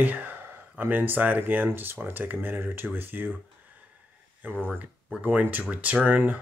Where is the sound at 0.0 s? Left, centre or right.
Right.